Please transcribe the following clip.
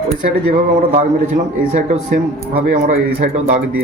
ওই সাইডে যেভাবে আমরা দাগ মেরেছিলাম এই সাইডটাও সেমভাবে আমরা এই সাইডটাও দাগ দিয়ে।